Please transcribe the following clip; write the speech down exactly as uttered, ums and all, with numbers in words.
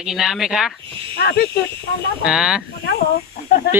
กินน้ำไหมคะ อ่ะพี่กิตเอาน้ำ ฮะ หมดแล้วเหรอ พี่